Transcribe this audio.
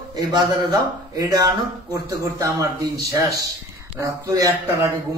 এই বাজারে যাও, এইটা আনো, করতে করতে আমার দিন শেষ। রাত্রে 1টার আগে ঘুম।